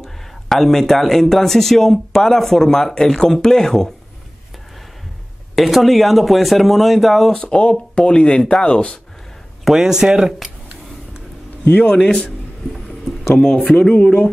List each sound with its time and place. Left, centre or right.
0.0 s speech: centre
5.6 s speech: centre
7.4 s speech: left
9.7 s speech: centre
11.7 s speech: centre
13.4 s speech: centre